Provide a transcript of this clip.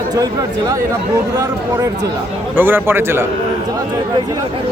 জয়পুরহাট জেলা, এটা বগুড়ার পরের জেলা। বগুড়ার পরের জেলা। জেলা জয়পুরহাট জেলা।